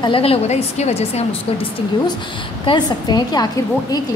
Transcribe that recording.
अलग अलग होता है, इसकी वजह से हम उसको डिस्टिंग्विश कर सकते हैं कि आखिर वो एक।